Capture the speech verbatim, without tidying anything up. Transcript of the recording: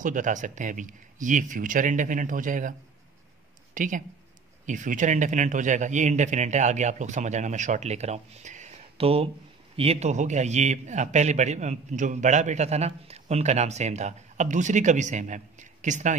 खुद बता सकते हैं अभी। ये फ्यूचर इंडेफिनेट हो जाएगा, ठीक है, ये फ्यूचर इंडेफिनेट हो जाएगा। ये इंडेफिनेट है, आगे आप लोग समझ आना, मैं शॉर्ट लेकर आऊँ। तो ये तो हो गया। ये पहले बड़े जो बड़ा बेटा था ना, उनका नाम सेम था, अब दूसरी का भी सेम है। किस तरह?